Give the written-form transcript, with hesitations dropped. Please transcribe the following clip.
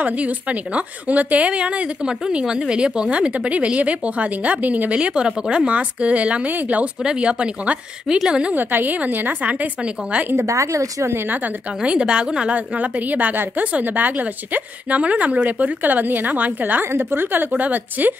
வந்து யூஸ் பண்ணிக்கணும். உங்கள் தேவையான இதுக்கு மட்டும் நீங்கள் வந்து வெளியே போங்க, மித்தபடி வெளியவே போகாதீங்க. அப்படி நீங்கள் வெளியே போகிறப்ப கூட மாஸ்க்கு எல்லாமே க்ளவுஸ் கூட வியர் பண்ணிக்கோங்க. வீட்டில் வந்து உங்கள் கையை வந்து என்ன சானிடைஸ் பண்ணிக்கோங்க. இந்த பேக்கில் வச்சு வந்து என்ன தந்திருக்காங்க. இந்த பேக்கும் நல்லா நல்லா பெரிய பேக்காக இருக்குது. ஸோ இந்த பேக்கில் வச்சுட்டு நம்மளும் நம்மளுடைய பொருட்களை வந்து என்ன வாங்கிக்கலாம். அந்த பொருட்களை கூட வச்சு.